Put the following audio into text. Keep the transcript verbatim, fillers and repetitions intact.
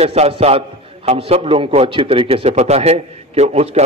साथ साथ हम सब लोगों को अच्छी तरीके से पता है कि उसका।